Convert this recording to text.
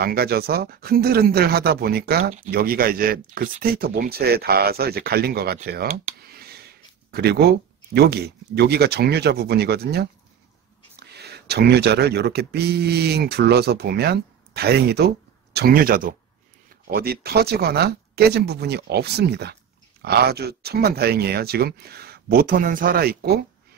망가져서 흔들흔들 하다 보니까 여기가 이제 그 스테이터 몸체에 닿아서 이제 갈린 것 같아요. 그리고 여기가 정류자 부분이거든요. 정류자를 이렇게 삥 둘러서 보면 다행히도 정류자도 어디 터지거나 깨진 부분이 없습니다. 아주 천만다행이에요. 지금 모터는 살아있고.